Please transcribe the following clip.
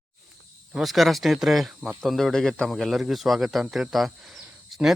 ನಮಸ್ಕಾರ ಸ್ನೇಹಿತರೆ, ಮತ್ತೊಂದು ವಿಡಿಯೋಗೆ ತಮಗೆಲ್ಲರಿಗೂ ಸ್ವಾಗತ ಅಂತ ಹೇಳ್ತಾ. ಸ್ನೇಹಿತರೆ.